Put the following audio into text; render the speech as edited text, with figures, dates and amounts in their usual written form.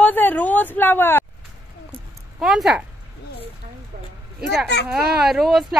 है, रोज फ्लावर। कौन सा? इटा, हाँ, रोज।